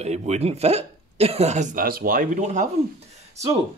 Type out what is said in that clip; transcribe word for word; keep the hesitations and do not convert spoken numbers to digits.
It wouldn't fit. that's, that's why we don't have them. So,